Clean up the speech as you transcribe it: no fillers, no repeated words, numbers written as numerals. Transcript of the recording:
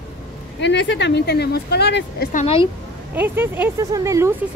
En este también tenemos colores, están ahí. Estos son de luz y